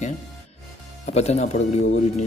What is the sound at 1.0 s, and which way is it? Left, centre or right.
Speech, left.